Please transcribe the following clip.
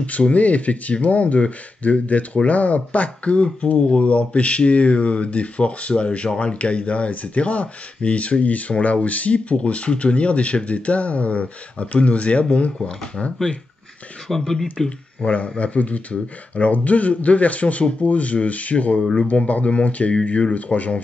Soupçonnés effectivement d'être là, pas que pour empêcher des forces genre Al-Qaïda, etc. Mais ils sont là aussi pour soutenir des chefs d'État un peu nauséabonds, quoi. Hein. Oui, des fois un peu douteux. Voilà, un peu douteux. Alors deux versions s'opposent sur le bombardement qui a eu lieu le 3 janvier.